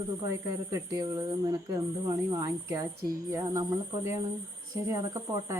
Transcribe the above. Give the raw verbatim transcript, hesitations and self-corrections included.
ദുബായ്ക്കാരെ കെട്ടിയവള്, നിനക്ക് എന്ത് വേണമെങ്കിൽ വാങ്ങിക്കുക, ചെയ്യുക, നമ്മളെ പോലെയാണ്. ശരി, അതൊക്കെ പോട്ടെ.